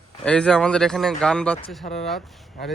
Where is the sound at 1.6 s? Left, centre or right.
Centre.